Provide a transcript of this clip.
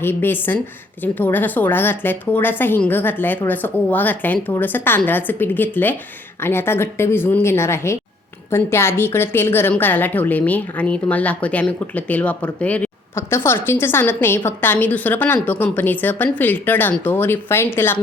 हे बेसन, त्याच्यामध्ये थोडासा सोडा घातला आहे, थोडासा हिंग घातला आहे, थोडासा ओवा घातला आहे आणि थोडंसं तांदळाचं पीठ घेतलं आहे आणि आता घट्ट भिजवून घेणार आहे. पण त्याआधी इकडं तेल गरम करायला ठेवले मी आणि तुम्हाला दाखवते आम्ही कुठलं तेल वापरतो आहे. फक्त फॉर्च्यूनचंच आणत नाही, फक्त आम्ही दुसरं पण आणतो कंपनीचं, पण फिल्टर्ड आणतो. रिफाईंड तेल.